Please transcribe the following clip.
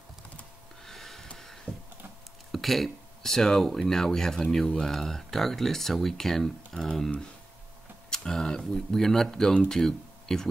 Okay, so now we have a new target list, so we can we are not going to, if